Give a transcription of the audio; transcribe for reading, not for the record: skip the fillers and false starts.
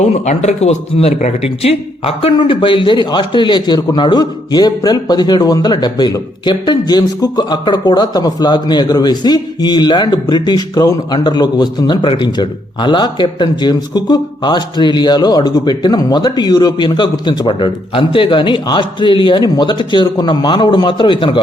Crown అండర్కి వస్తుందని ప్రకటించి అక్కడి నుండి బయలుదేరి ఆస్ట్రేలియా చేరుకున్నాడు ఏప్రిల్ 1770లో. Captain James cook అక్కడ కూడా తమ ఫ్లాగ్ ని ఎగురవేసి ఈ land British crown under లోకి వస్తుందని ప్రకటించాడు. అలా captain James cook ఆస్ట్రేలియాలో అడుగుపెట్టిన మొదటి యూరోపియన్ గా గుర్తించబడ్డాడు. అంతేగాని ఆస్ట్రేలియాని మొదట చేరుకున్న మానవుడు మాత్రం ఇతను కాదు.